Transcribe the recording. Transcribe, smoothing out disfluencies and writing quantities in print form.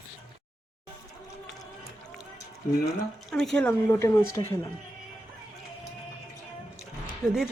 তুমি নেবে না? আমি খেলাম, লোটে মাছটা খেলাম। যদি।